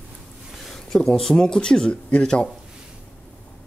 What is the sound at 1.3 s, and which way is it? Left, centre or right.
Speech, centre.